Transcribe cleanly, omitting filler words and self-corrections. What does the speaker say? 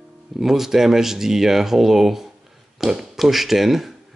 Most damage, the holo got pushed in.